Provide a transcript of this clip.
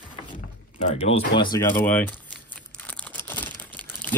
All right, get all this plastic out of the way.